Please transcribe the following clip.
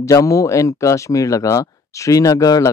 Jammu and Kashmir laga Srinagar laga.